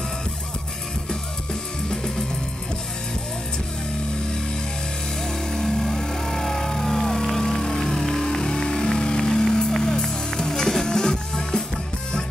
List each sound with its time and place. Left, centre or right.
1.5 s music: centre
5.2 s music: centre